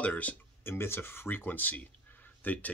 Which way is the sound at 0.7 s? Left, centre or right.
Left.